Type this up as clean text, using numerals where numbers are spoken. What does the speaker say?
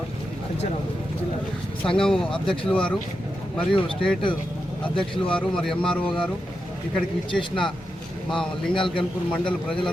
సంఘం అధ్యక్షులు వారు మరియు స్టేట్ అధ్యక్షులు వారు మరియు ఎంఆర్ఓ గారు, ఇక్కడికి విచ్చేసిన మా లింగాల ఘన్పూర్ మండల ప్రజల.